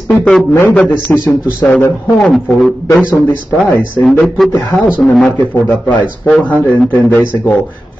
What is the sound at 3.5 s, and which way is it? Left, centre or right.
Speech, left.